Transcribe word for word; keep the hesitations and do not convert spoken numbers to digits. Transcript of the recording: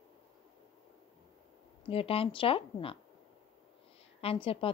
Your time start now. Answer.